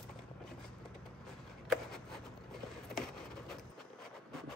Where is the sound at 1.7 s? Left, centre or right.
Centre.